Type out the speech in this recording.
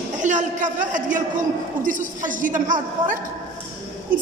على الكفاءة ديالكم وبديتوا صفحة جديدة مع هذا الفريق.